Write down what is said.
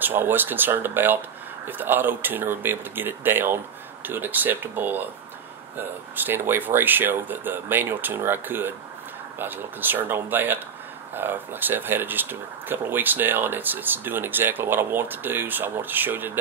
So I was concerned about if the autotuner would be able to get it down to an acceptable standard wave ratio. That the manual tuner I could. I was a little concerned on that. Like I said, I've had it just a couple of weeks now, and it's doing exactly what I want it to do. So I wanted to show you today.